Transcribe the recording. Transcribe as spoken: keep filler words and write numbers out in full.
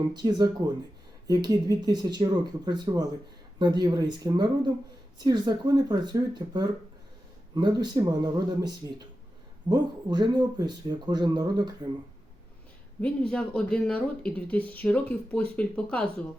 Ті закони, які дві тисячі років працювали над єврейським народом, ці ж закони працюють тепер над усіма народами світу. Бог уже не описує кожен народ окремо. Він взяв один народ і дві тисячі років поспіль показував,